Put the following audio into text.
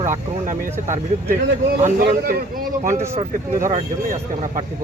আক্রমণ নামিয়েছে, তার বিরুদ্ধে আন্দোলনকে, কণ্ঠস্বরকে তুলে ধরার জন্যই আজকে আমরা প্রার্থী।